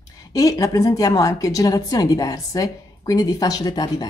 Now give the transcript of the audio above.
E rappresentiamo anche generazioni diverse, quindi di fasce d'età diverse.